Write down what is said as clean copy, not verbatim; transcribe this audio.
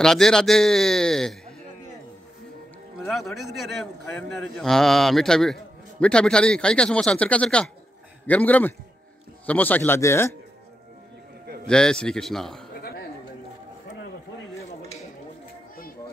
राधे राधे। मजाक थोड़ी करिए रे खाए। हाँ, मीठा मीठा मीठा नहीं खाई क्या समोसा? चरका चरका गरम गरम समोसा खिला दे हैं। जय श्री कृष्णा।